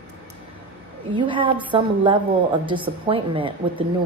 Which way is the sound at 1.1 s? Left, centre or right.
Centre.